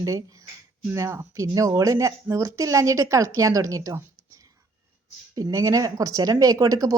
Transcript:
പിന്നെ ഓളിനെ നിവൃത്തിയില്ലാഞ്ഞിട്ട് കളിക്കാൻ തുടങ്ങിട്ടോ. പിന്നെ ഇങ്ങനെ കുറച്ച് നേരം ബേക്കോട്ടേക്ക്.